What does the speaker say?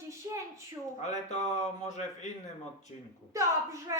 10. Ale to może w innym odcinku. Dobrze.